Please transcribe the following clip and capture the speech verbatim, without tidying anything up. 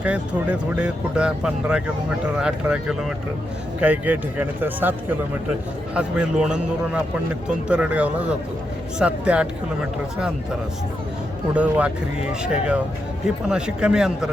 काही थोडे थोडे कुठं पंधरा किलोमीटर, अठरा किलोमीटर, काही काही ठिकाणी तर सात किलोमीटर. हाच म्हणजे लोणंदवरून आपण निघतो आणि तरडगावला जातो, सात ते आठ किलोमीटरचं अंतर असतं. पुढं वाखरी, शेगाव ही पण अशी कमी अंतर.